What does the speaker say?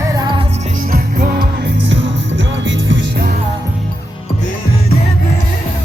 Teraz gdzieś na końcu drogi twój ślad. Gdyby nie był.